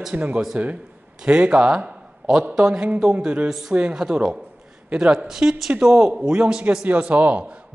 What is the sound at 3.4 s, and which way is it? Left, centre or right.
Speech, centre.